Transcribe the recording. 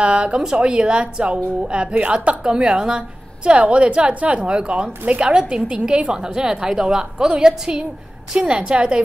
咁所以咧就譬如阿德咁樣啦，即係我哋真係真係同佢講，你搞得掂電機房，頭先你睇到啦，嗰度1000零尺嘅地。